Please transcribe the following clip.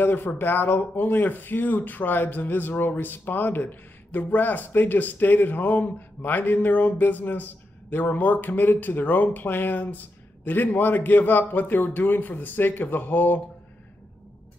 For battle, only a few tribes of Israel responded. The rest, they just stayed at home, minding their own business. They were more committed to their own plans. They didn't want to give up what they were doing for the sake of the whole.